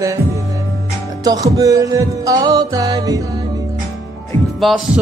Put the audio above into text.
Weg. En toch gebeurde het altijd weer. Ik was.